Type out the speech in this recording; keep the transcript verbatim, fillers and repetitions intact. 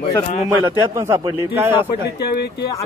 Sir, मुंबईला त्यात पण सापडली. काय असं ती सापडली त्यावेळी ते.